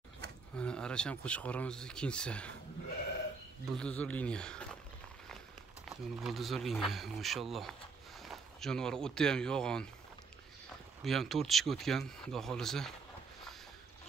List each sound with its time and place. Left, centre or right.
0.2 s a sound: right
0.6 s speech: centre
3.7 s speech: centre
5.9 s speech: centre
11.1 s speech: centre